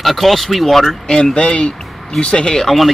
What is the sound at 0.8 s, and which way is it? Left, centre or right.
Speech, centre.